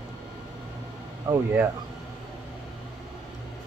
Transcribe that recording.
Oh yeah.